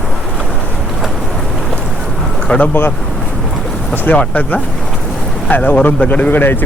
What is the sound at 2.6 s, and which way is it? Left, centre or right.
Speech, left.